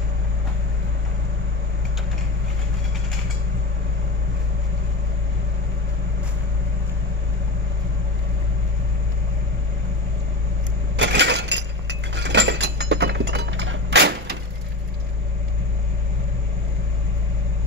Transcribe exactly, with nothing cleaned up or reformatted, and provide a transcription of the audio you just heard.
(no speech)